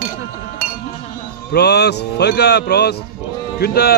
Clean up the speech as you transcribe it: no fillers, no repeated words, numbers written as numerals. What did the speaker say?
Prost, Volker, Prost. Günther.